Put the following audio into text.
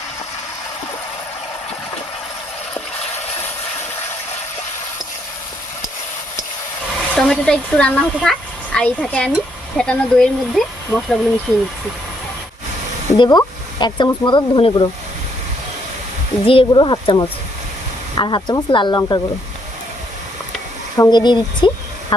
টমেটোটা একটু রান্না হতে থাক, আর এই থাকে আমি ফেটানো দইয়ের মধ্যে মশলাগুলো মিশিয়ে নিচ্ছি। দেবো 1 চামচ মতো ধনে গুঁড়ো, জিরে গুঁড়ো হাফ চামচ, আর হাফ চামচ লাল লঙ্কার গুঁড়ো। সঙ্গে দিয়ে দিচ্ছি হাফ